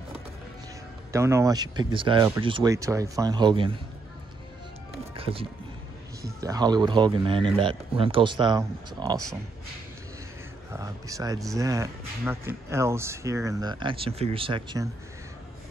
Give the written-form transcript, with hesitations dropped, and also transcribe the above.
Don't know if I should pick this guy up or just wait till I find Hogan. Because he's that Hollywood Hogan, man, in that Remco style. It's awesome. Besides that, nothing else here in the action figure section.